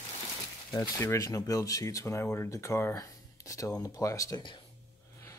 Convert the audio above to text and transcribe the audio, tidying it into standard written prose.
That's the original build sheets when I ordered the car. Still in the plastic.